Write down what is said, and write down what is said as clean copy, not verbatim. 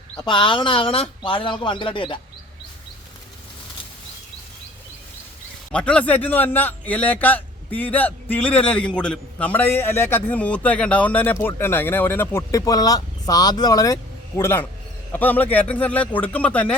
അപ്പോൾ ആകണ വാഴ നമുക്ക് വണ്ടിയിലോട്ട് കയറ്റാം. മറ്റുള്ള സ്റ്റേറ്റിൽ നിന്ന് വന്ന ഇലയൊക്കെ തീരെ തിളിരലായിരിക്കും കൂടുതലും. നമ്മുടെ ഈ ഇലയൊക്കെ അത്യാവശ്യം മൂത്തൊക്കെ ഉണ്ട്. അതുകൊണ്ട് തന്നെ പൊട്ടണ്ട ഇങ്ങനെ ഓരോന്നെ പൊട്ടിപ്പോലുള്ള സാധ്യത വളരെ കൂടുതലാണ്. അപ്പോൾ നമ്മൾ കാറ്ററിംഗ് സെന്ററിലേക്ക് കൊടുക്കുമ്പോൾ തന്നെ.